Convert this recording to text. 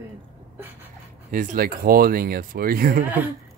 He's like holding it for you.